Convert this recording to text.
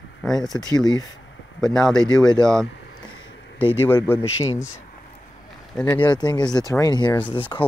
Right, that's a tea leaf, but now they do it with machines. And then the other thing is the terrain here is this color.